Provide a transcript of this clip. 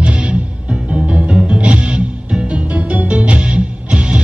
(no speech)